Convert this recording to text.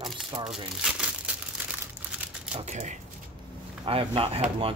I'm starving. Okay. I have not had lunch.